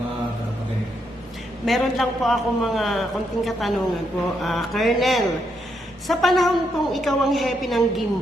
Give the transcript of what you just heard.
Tagapakinig. Meron lang po ako mga konting katanungan po. Colonel, sa panahon pong ikaw ang hepe ng Guimba,